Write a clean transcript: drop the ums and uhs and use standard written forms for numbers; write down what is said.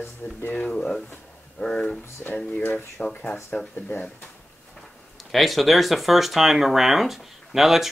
As the dew of herbs, and the earth shall cast out the dead. Okay, so there's the first time around. Now let's